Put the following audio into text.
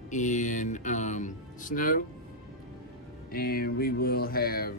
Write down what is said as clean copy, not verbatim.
In snow, and we will have